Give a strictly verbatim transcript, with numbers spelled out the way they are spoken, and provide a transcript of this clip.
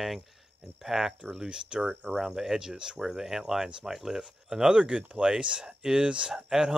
And packed or loose dirt around the edges where the antlions might live. Another good place is at home.